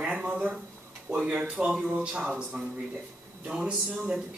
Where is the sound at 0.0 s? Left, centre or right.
Centre.